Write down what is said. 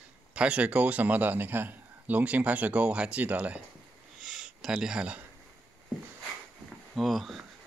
排水沟什么的，你看龙形排水沟我还记得嘞，太厉害了。哦。